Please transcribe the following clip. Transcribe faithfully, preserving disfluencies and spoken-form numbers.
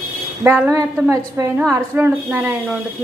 బెల్లం ఎత్త మర్చిపోయాను, అరిసెలు వండుతున్నాను ఆయన వండుతున్నాను.